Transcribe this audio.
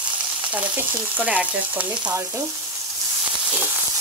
కాబట్టి చూసుకొని యాడ్ చేసుకోండి సాల్ట్.